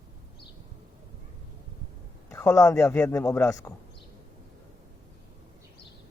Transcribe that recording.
Holandia w jednym obrazku.